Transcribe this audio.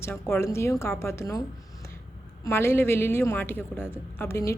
குழந்தையும் காப்பாற்றணும், மழையில் வெளியிலையும் மாட்டிக்கக்கூடாது அப்படின்னு.